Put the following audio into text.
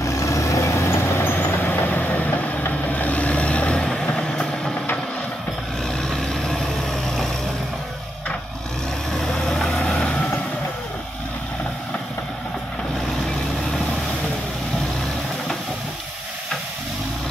(no speech)